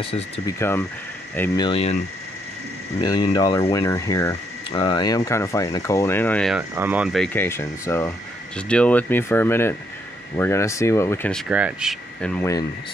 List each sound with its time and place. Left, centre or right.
0.6 s speech: centre
1.6 s speech: left
3.0 s speech: centre
6.7 s speech: centre